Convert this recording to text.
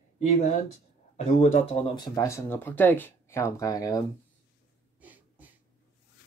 Je bent en hoe we dat dan op zijn best in de praktijk gaan brengen.